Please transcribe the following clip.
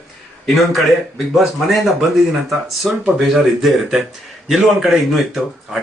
ಇನ್ನೊಂದ್ ಕಡೆ big boss ಮನೆಯಿಂದ ಬಂದಿದ್ದೀನಂತ ಸ್ವಲ್ಪ ಬೇಜಾರು ಇದ್ದೇ ಇರುತ್ತೆ. ಎಲ್ಲೋ ಒಂದ್ ಕಡೆ ಇನ್ನೂ ಇತ್ತು. ಆ.